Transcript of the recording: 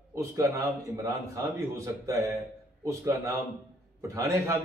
उसका नाम इमरान खान भी हो सकता है, उसका नाम पठाने खां।